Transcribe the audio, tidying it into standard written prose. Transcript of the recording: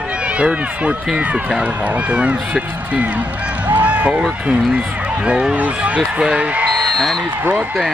3rd and 14 for Cabot Hall at their own 16. Kohler Coons rolls this way, and he's brought down.